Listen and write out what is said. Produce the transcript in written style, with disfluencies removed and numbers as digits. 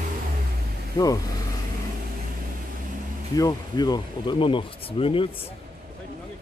Ja, hier wieder oder immer noch Zwönitz.